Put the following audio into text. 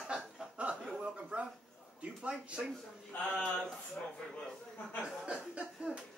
You're welcome, bro. Do you play? Sing? Not very well.